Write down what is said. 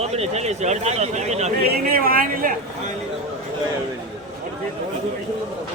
ઓગણી થેલી છે, અડધીનો ઠલવી નાખી.